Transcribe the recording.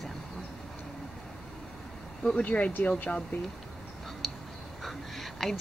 Example. What would your ideal job be?